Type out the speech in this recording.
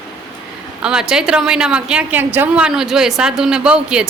આમાં ચૈત્ર મહિનામાં ક્યાંક ક્યાંક જમવાનું જ હોય, સાધુને બહુ કહે.